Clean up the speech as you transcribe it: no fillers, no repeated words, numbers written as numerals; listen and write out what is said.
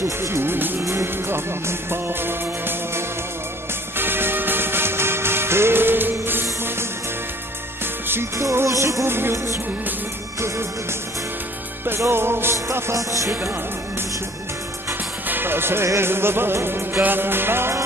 Più campare. Femmena, si' doce comme 'o zucchero, però sta faccia d'angelo te serve pe' 'ngannà.